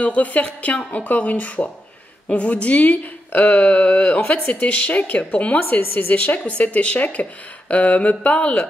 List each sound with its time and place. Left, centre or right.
0.0 s a woman's voice: left